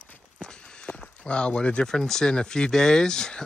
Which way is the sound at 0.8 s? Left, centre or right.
Centre.